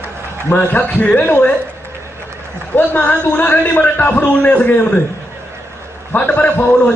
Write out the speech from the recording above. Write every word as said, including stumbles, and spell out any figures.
میں کہیا کھیڈ اوئے۔ اوہ میں کہیا توں نہ کھیڈی، بڑے ٹف رول نیں اس گیم دے۔ پھٹ پرے فاؤل ہو۔